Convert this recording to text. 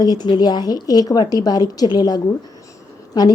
घेतलेली आहे, एक वाटी बारीक चिरलेला गूळ आणि.